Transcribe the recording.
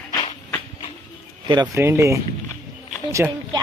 तेरा फ्रेंड है। चल।